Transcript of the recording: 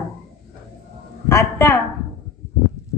आता.